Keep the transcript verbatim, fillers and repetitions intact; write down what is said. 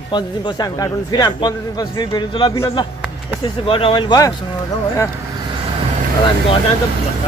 पन्ध्र दिनपछि हामी काठमाडौँ फेरि हामी पन्ध्र दिनपछि फेरि भेट हुन्छ। ल विनोद, ल यस्तो यस्तो भयो, रमाइलो भयो। अब हामी घर जान्छ।